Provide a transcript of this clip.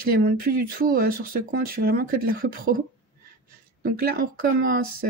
Je les monte plus du tout sur ce compte, je fais vraiment que de la repro. Donc là, on recommence.